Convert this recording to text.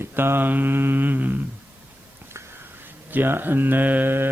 Taṃ. Ca ne.